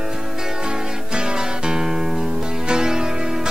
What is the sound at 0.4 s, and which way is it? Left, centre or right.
Music, centre.